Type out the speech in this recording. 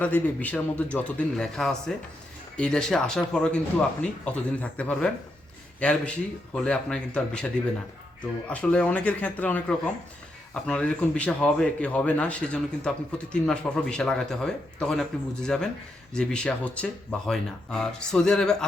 দিবে ভিসার মধ্যে যতদিন লেখা আছে, এই দেশে আসার পরও কিন্তু আপনি অতদিনই থাকতে পারবেন। এর বেশি হলে আপনার কিন্তু আর ভিসা দিবে না। তো আসলে অনেকের ক্ষেত্রে অনেক রকম, আপনার এরকম ভিসা হবে কি হবে না, সেজন্য কিন্তু আপনি প্রতি 3 মাস পর পর ভিসা লাগাতে হবে, তখন আপনি বুঝে যাবেন যে ভিসা হচ্ছে বা হয় না। আর সৌদি আরবে।